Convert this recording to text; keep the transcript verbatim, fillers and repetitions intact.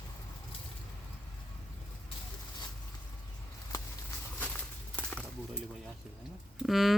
Para bura ile ba ya hasil, kan? Hmm.